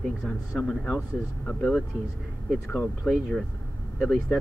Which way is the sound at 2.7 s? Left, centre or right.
Left.